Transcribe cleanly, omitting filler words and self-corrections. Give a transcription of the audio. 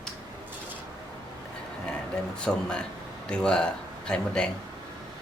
ได้หมากส้มมา หรือว่าไข่มดแดง